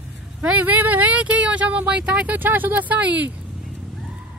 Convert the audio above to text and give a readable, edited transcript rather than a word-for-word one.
Vem, vem, vem, vem aqui onde a mamãe tá que eu te ajudo a sair.